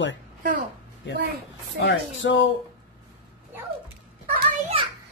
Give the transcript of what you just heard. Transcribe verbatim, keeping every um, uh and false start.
Play. No. Yeah. Wait, All right, so. No. Oh, yeah.